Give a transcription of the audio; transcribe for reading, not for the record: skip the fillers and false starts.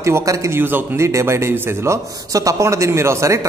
ప్రతి ఒక్కరికి ఇది యూజ్ అవుతుంది day by day usage లో. సో తప్పకుండా దీన్ని మీరు ఒకసారి.